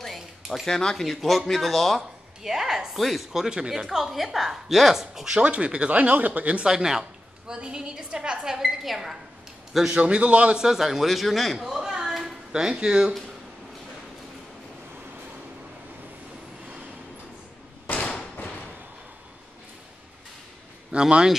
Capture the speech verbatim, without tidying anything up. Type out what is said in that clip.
I cannot. Can you quote me the law? Yes. Please, quote it to me then. It's called HIPAA. Yes, show it to me because I know HIPAA inside and out. Well, then you need to step outside with the camera. Then show me the law that says that. And what is your name? Hold on. Thank you. Now, mind